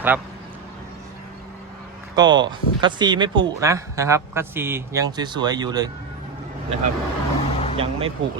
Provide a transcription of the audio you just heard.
ครับ ก็คัสซีไม่ผุนะครับคัสซียังสวยๆอยู่เลย นะครับ ยังไม่ผุ